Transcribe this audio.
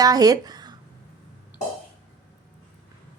आहेत.